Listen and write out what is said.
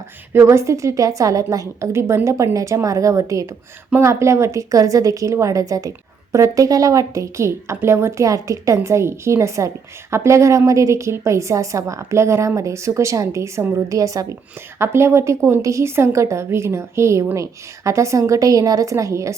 व्यवस्थितरित्या चालत नाही, अगदी बंद पडण्याच्या मार्गावरती येतो. मग आपल्यावरती कर्ज देखील वाढत जाते. प्रत्येकाला वाटते की आपल्यावरती आर्थिक टंचाई ही नसावी, आपल्या घरामध्ये देखील पैसा असावा, आपल्या घरामध्ये सुखशांती समृद्धी असावी, आपल्यावरती कोणतीही संकट विघ्न हे येऊ नये. आता संकट येणारच नाही.